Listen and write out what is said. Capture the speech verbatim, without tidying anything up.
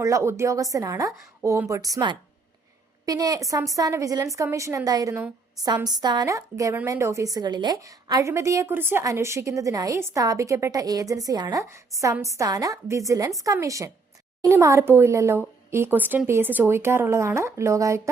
ഉള്ള ഉദ്യോഗസ്ഥനാണ് ഓംബുഡ്സ്മാൻ. പിന്നെ സംസ്ഥാന വിജിലൻസ് കമ്മീഷൻ എന്തായിരുന്നു? സംസ്ഥാന ഗവൺമെന്റ് ഓഫീസുകളിലെ അഴിമതിയെക്കുറിച്ച് അന്വേഷിക്കുന്നതിനായി സ്ഥാപിക്കപ്പെട്ട ഏജൻസിയാണ് സംസ്ഥാന വിജിലൻസ് കമ്മീഷൻ. ഇനി മാറിപ്പോയില്ലല്ലോ. ഈ question P S C ചോദിക്കാറുള്ളതാണ്. Lokayukta.